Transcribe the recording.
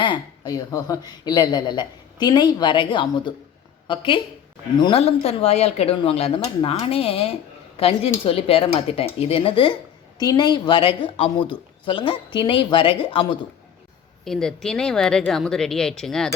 ஐயோ இல்லை இல்லை இல்லை இல்லை, திணை வரகு அமுது. ஓகே, நுணலும் தன் வாயால் கெடுன்னுவாங்களே, அந்த மாதிரி நானே கஞ்சின்னு சொல்லி பேரை மாற்றிட்டேன். இது என்னது? திணை வரகு அமுது. சொல்லுங்கள், திணை வரகு அமுது. இந்த திணை வரகு அமுது ரெடி ஆயிடுச்சுங்க.